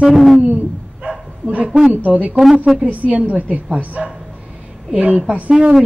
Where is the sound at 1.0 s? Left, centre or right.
Right.